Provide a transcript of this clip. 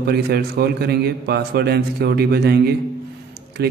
ऊपर की side scroll करेंगे, password and security पर जाएंगे, क्लिक।